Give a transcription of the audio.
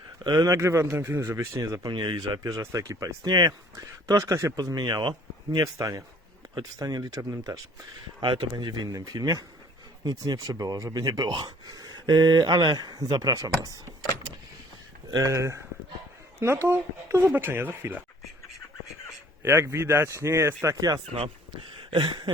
Nagrywam ten film, żebyście nie zapomnieli, że pierzasta ekipa istnieje. Troszkę się pozmieniało, nie w stanie, choć w stanie liczebnym też, ale to będzie w innym filmie. Nic nie przybyło, żeby nie było. Ale zapraszam Was. No to do zobaczenia za chwilę. Jak widać, nie jest tak jasno.